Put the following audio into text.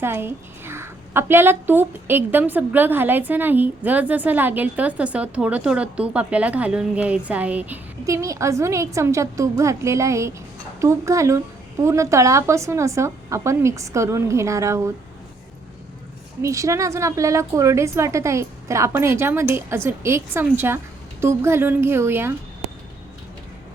आहे. आपल्याला तूप एकदम सगळं घालायचं नाही, जसं लागेल तसं थोडं थोडं तूप आपल्याला घालून घ्यायचं आहे. इथे मी अजून एक चमचा तूप घातलेलं आहे. तूप घालून पूर्ण तळापासून असं आपण मिक्स करून घेणार आहोत. मिश्रण अजून आपल्याला कोरडेच वाटत आहे, तर आपण याच्यामध्ये अजून एक चमचा तूप घालून घेऊया.